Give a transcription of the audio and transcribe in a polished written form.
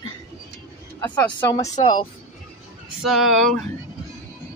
I thought so myself. So.